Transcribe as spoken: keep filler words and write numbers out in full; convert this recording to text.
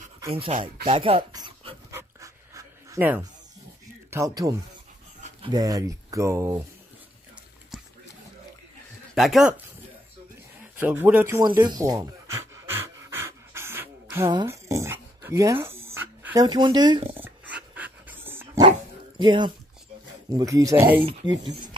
Inside. Back up. Now, talk to him. There you go. Back up. So what else you want to do for him? Huh? Yeah? Is that what you want to do? Yeah. Look, you say, hey, you.